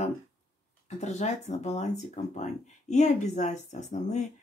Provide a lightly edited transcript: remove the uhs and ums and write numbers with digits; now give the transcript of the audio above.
Отражается на балансе компании. И обязательства, основные.